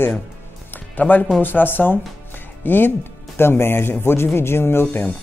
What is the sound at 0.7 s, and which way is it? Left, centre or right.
Music, left.